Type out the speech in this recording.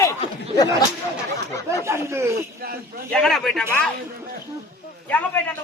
எங்கடா போயிட்டாவா? எங்க போயிட்டா?